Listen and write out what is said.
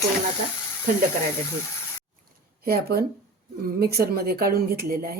करून आता थंड करायला ठेवू. हे आपण मिक्सरमध्ये काढून घेतलेलं आहे.